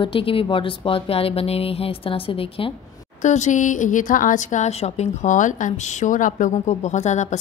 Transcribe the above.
दुपट्टे के भी बॉर्डर्स बहुत प्यारे बने हुए हैं, इस तरह से देखें। तो जी ये था आज का shopping hall. I am sure आप लोगों को बहुत ज़्यादा पसंद।